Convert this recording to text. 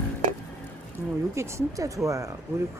요게 진짜 좋아요. 우리.